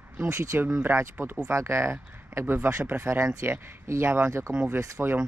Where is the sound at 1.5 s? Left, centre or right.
Right.